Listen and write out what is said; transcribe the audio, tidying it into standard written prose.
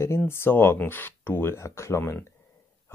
Den Sorgenstuhl erklommen.